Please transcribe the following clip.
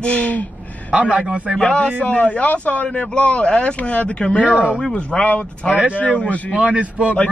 Fool. I'm not gonna say my business. Y'all saw it in that vlog. Ashlyn had the Camaro. Yeah. We was riding with the top down. That shit was fun as fuck, bro.